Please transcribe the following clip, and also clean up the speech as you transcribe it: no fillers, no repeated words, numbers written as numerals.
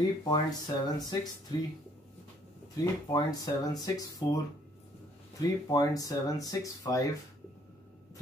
3.763, 3.764, 3.765.